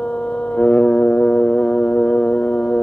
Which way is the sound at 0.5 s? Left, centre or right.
Left.